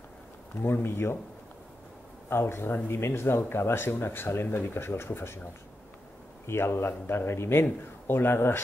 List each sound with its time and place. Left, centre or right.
0.6 s speech: left
2.2 s speech: left
6.4 s speech: left